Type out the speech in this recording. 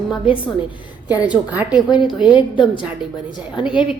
જમવા બેસો ને ત્યારે જો ઘાટી હોય ને તો એકદમ જાડી બની જાય અને એવી.